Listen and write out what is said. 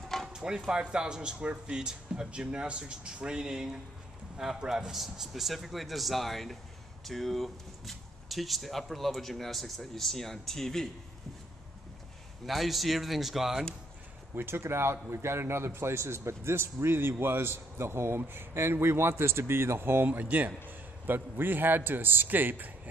25,000 square feet of gymnastics training apparatus, specifically designed to teach the upper level gymnastics that you see on TV. Now you see everything's gone. We took it out, we've got it in other places, but this really was the home, and we want this to be the home again. But we had to escape.